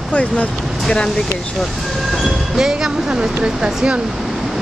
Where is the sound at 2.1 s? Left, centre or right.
Centre.